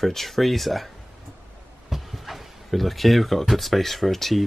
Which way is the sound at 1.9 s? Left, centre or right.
Centre.